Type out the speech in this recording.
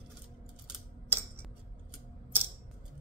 (no speech)